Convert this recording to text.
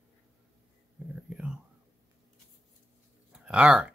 There we go. All right.